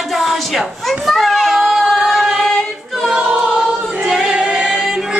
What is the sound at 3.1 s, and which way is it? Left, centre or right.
Choir, centre.